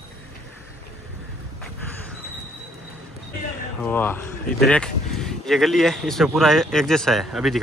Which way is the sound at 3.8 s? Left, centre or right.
Centre.